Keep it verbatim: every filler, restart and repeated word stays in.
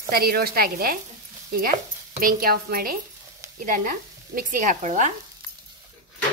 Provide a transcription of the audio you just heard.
ಸರಿ ರೋಸ್ಟ್ ಆಗಿದೆ. ಈಗ ಬೆಂಕಿ ಆಫ್ ಮಾಡಿ ಇದನ್ನು ಮಿಕ್ಸಿಗೆ ಹಾಕೊಳ್ಳುವ.